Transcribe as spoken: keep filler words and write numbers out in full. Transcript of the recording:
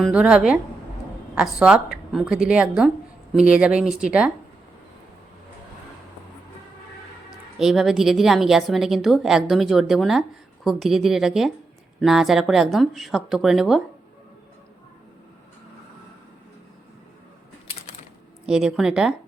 সুন্দর হবে আর সফট, মুখে দিলে একদম মিলিয়ে যাবে এই মিষ্টিটা। এইভাবে ধীরে ধীরে আমি গ্যাস ওভেনে কিন্তু একদমই জোর দেবো না, খুব ধীরে ধীরে এটাকে নাড়াচাড়া করে একদম শক্ত করে নেব। এই দেখুন এটা।